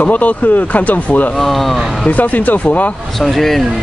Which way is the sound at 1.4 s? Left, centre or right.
Centre.